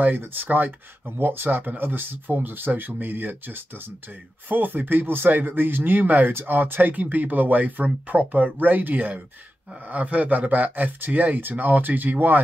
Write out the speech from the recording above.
That Skype and WhatsApp and other forms of social media just doesn't do. Fourthly, people say that these new modes are taking people away from proper radio. I've heard that about FT8 and RTTY